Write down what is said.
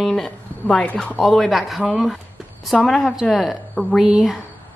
Like all the way back home. So I'm gonna have to